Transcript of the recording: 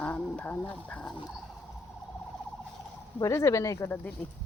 ধান ধান আর ধান ভরে যাবেন এই কটা দিলি।